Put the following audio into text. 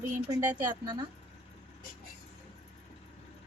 బియ్యం పిండి అయితే వేస్తున్నాను.